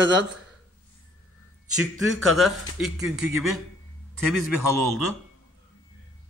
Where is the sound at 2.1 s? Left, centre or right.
Centre.